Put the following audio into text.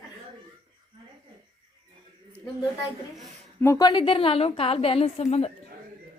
ನಿಮ್ದು ಊಟ ಆಯ್ತ್ರಿ? ಮಕ್ಕೊಂಡಿದ್ದೆ ನಾನು, ಕಾಲ್ ಬ್ಯಾಲೆನ್ಸ್ ಸಂಬಂಧ.